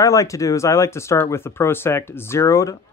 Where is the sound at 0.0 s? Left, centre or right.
Centre.